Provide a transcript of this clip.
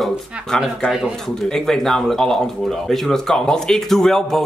Ja, We gaan even kijken of het goed is. Ik weet namelijk alle antwoorden al. Weet je hoe dat kan? Want ik doe wel